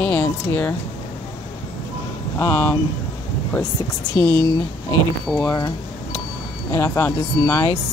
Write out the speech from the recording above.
Hands here for $16.84, and I found this nice